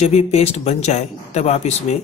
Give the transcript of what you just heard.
जब ये पेस्ट बन जाए तब आप इसमें।